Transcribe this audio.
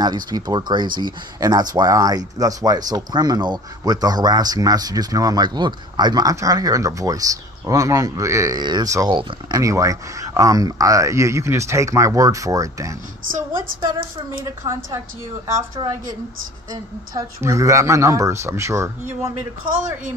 These people are crazy, and that's why it's so criminal with the harassing messages. You know, I'm like, look, I'm tired of hearing their voice. It's a whole thing. Anyway, you can just take my word for it then. So what's better for me to contact you after I get in touch with You got my numbers, I'm sure. You want me to call or email?